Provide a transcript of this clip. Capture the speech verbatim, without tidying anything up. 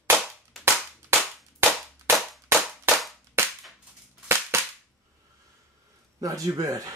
Not too bad.